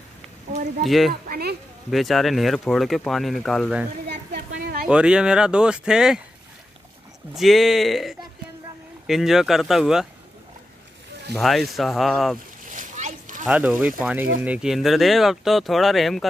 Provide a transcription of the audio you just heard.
और ये बेचारे नहर फोड़ के पानी निकाल रहे हैं। और ये मेरा दोस्त है ये एंजॉय करता हुआ। भाई साहब हद हो गई पानी गिरने की। इंद्रदेव अब तो थोड़ा रहम कर।